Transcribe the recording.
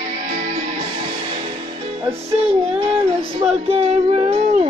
A singer in a smoky room.